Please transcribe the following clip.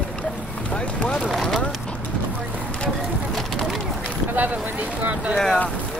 Nice weather, huh? I love it when these go out. Yeah.